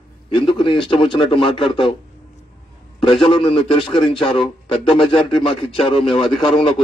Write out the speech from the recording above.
ఎందుకు నీ ఇష్టం వచ్చినట్టు మాట్లాడతావు? ప్రజలు నిన్ను తిరస్కరించారు, పెద్ద మెజారిటీ మాకు ఇచ్చారు, మేము అధికారంలోకి.